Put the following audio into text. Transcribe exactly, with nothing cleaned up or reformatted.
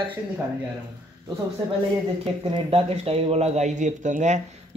Collection दिखाने जा रहा हूँ। तो सबसे पहले ये देखिए कनेडा के स्टाइल वाला गाइस ये पतंग है।